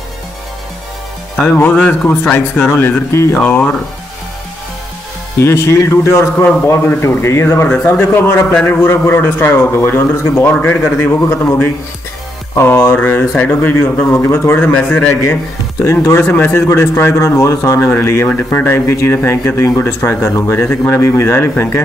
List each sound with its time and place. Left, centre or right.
1.4 s a man's voice: left
2.6 s speech: left
3.5 s speech: centre
5.4 s speech: left
7.6 s a man's voice: left
12.5 s a man's voice: left